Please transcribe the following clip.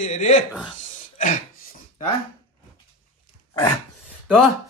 रे। हाँ? तो।